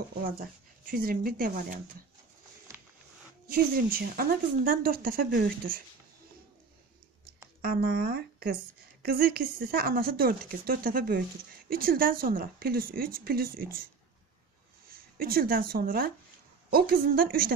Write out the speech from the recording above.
Olacaq. 221 D variantı. 222. Ana qızından 4 dəfə böyükdür. Ana, qız. Qızı 2 isə anası 4 x. 4 dəfə böyükdür. 3 ildən sonra plus 3 plus 3. 3 ildən sonra o qızından 3 dəfə.